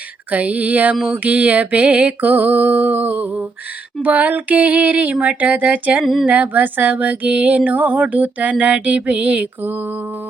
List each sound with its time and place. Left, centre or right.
0.3 s female singing: right
1.0 s music: right
2.2 s female singing: right
5.1 s music: right
5.4 s female singing: right
8.1 s music: right